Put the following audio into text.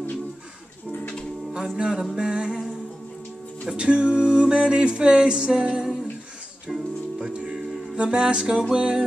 I'm not a man of too many faces. The mask I wear.